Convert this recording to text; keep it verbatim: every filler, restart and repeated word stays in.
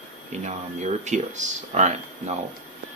in um, your repairs. Alright, now.